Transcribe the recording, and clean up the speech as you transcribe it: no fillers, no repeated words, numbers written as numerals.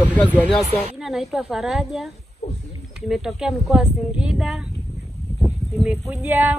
Katika Ziwa Nyasa. Jina naitwa Faraja, nimetokea mkoa wa Singida, nimekuja.